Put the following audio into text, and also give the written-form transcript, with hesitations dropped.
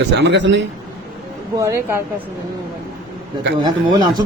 আমার কাছে নেই। ঘরে কার কাছে জানি মোবাইল। হ্যাঁ, তো মোবাইল আনছো।